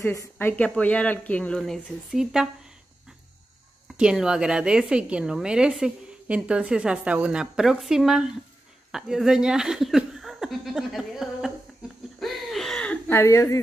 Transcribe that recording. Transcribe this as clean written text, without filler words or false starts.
Hay que apoyar al quien lo necesita, quien lo agradece y quien lo merece. Entonces, hasta una próxima. Adiós, doña Alba. Adiós. Adiós.